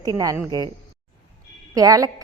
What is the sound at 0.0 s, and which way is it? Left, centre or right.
Speech, centre.